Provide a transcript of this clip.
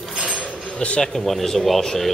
The second one is a Welsh ale.